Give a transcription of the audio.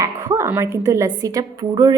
দেখো আমার কিন্তু লাস্সিটা পুরো।